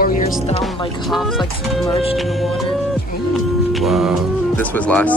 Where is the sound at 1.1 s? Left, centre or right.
Centre.